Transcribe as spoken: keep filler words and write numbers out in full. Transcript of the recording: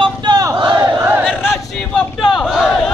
वापडा, राशी वापडा।